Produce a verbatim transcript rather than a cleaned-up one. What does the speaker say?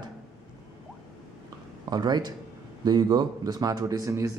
All right, there you go. The smart rotation is